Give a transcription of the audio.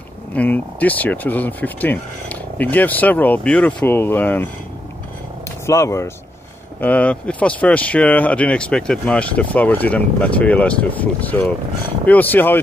In this year, 2015. It gave several beautiful flowers. It was first year, I didn't expect it much. The flower didn't materialize to fruit. So we will see how it